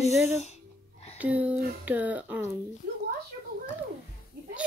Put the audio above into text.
You gotta do the You lost your balloon.